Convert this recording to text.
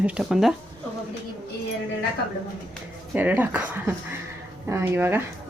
ಎಷ್ಟಕ್ಕೊಂದ? ಒಬ್ಬೊಬ್ರಿಗೆ ಎರಡು ಎರಡು ಹಾಕಬಿಡು ಮಮ್ಮಿ. ಎರಡು ಹಾಕೋ. ಇವಾಗ.